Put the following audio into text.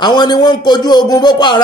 Àwọn ni wọ́n ń kojú ogun Boko Haram.